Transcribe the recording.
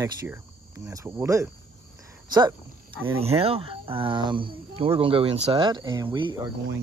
Next year. And that's what we'll do. So, anyhow, we're going to go inside and we are going